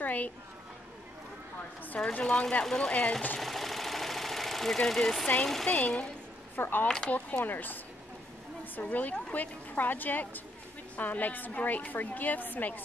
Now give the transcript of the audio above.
Straight. Serge along that little edge. You're going to do the same thing for all four corners. It's a really quick project. Makes great for gifts, makes